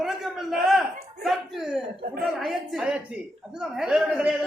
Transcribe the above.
உறக்கம் இல்ல, சற்று உடல் அயற்சி. அயற்சி. அதுதான் வேற வேற ஒண்ணும் கிடையாது.